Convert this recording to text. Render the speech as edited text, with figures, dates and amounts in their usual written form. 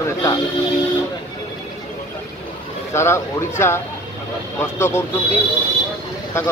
ନେତା ସାରା ଓଡ଼ିଶା ଗସ୍ତ କରୁଛନ୍ତି। ତାଙ୍କ।